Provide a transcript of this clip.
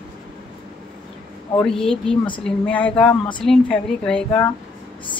और ये भी मसलिन में आएगा, मसलिन फैब्रिक रहेगा।